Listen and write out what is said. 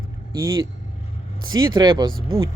І ці треба з будь.